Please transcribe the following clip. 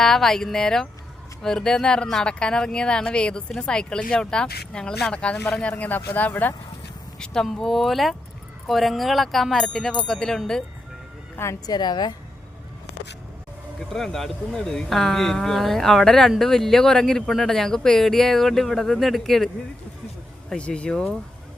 വൈകുന്നേരം വെറുതെ ഒന്ന് നടക്കാനിറങ്ങിയതാണ്. വേദൂസിന് സൈക്കിളും ചവിട്ടാം, ഞങ്ങൾ നടക്കാനും പറഞ്ഞിറങ്ങിയത്. അപ്പോൾ ഇതാ ഇവിടെ ഇഷ്ടംപോലെ കുരങ്ങുകളൊക്കെ ആ മരത്തിന്റെ പൊക്കത്തിലുണ്ട്. കാണിച്ചു തരാവേ. അവിടെ രണ്ട് വലിയ കുരങ്ങിരിപ്പുണ്ട് കേട്ടോ. ഞങ്ങൾക്ക് പേടിയായതുകൊണ്ട് ഇവിടെ നിന്ന് എടുക്കുകയാണ്. അയ്യോ.